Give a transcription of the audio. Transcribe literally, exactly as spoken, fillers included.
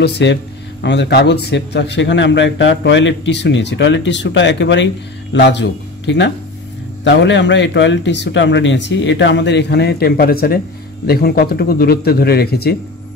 Safe, আমাদের কাগজ safe. তা সেখানে আমরা একটা টয়লেট টিস্যু নিয়েছি। টয়লেট টিস্যুটা একেবারেই লাজুক, ঠিক না? তাহলে আমরা এই টয়লেট টিস্যুটা আমরা নিয়েছি। এটা আমাদের এখানে টেম্পারেচারে দেখুন কতটুকু দূরত্বে ধরে রেখেছি।